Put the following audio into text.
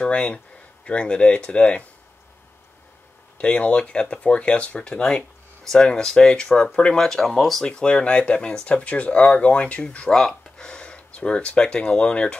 Rain during the day today. Taking a look at the forecast for tonight, setting the stage for pretty much a mostly clear night. That means temperatures are going to drop. So we're expecting a low near